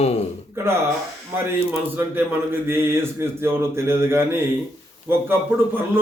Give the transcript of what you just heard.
ఇక్కడ మరి మనుషులంటే మనకి యేసుక్రీస్తు ఎవరో తెలియదు, కానీ ఒకప్పుడు.